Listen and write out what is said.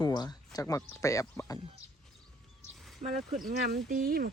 ถั่ว จักหมากแปบบาด มันละขึ้นงามติ หมาก